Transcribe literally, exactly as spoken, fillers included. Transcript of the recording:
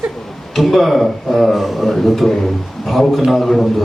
ತುಂಬ ಆ, ಇವತ್ತು ಭಾವುಕನಾಗುವ ಒಂದು.